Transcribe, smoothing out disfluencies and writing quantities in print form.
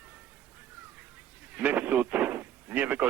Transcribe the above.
Mifsud nie wykorzystał.